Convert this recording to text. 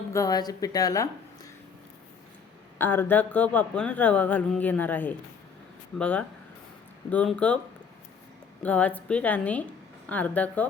गव्हाच्या पिठाला अर्धा कप आपण रवा घालून घेणार आहे. बघा, 2 कप गव्हाचं पीठ आणि अर्धा कप.